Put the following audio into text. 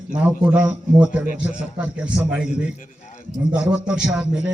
ನಾವು ಕೂಡ 32 ವರ್ಷ ಸರ್ಕಾರ ಕೆಲಸ ಮಾಡಿದ್ವಿ. ಒಂದು 60 ವರ್ಷ ಆದಮೇಲೆ.